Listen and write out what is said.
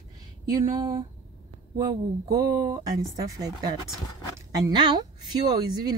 You know where we'll go and stuff like that. And now fuel is even